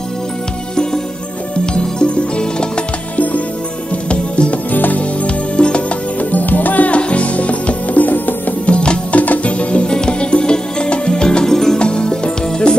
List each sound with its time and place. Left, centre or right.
1.7 s music: left
3.2 s music: left
4.1 s music: left
5.6 s music: left
6.3 s music: left
6.9 s music: left
8.6 s music: left
9.1 s music: left
9.4 s music: left
9.8 s music: left
11.4 s music: centre
11.8 s music: left